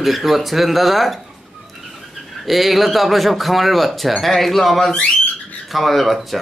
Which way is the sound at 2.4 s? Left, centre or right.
Centre.